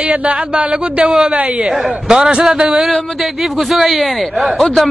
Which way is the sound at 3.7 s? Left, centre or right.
Centre.